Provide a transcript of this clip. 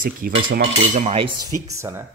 Esse aqui vai ser uma coisa mais fixa, né?